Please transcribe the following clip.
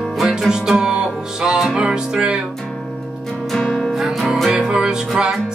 Winter stole summer's thrill, and the rivers cracked.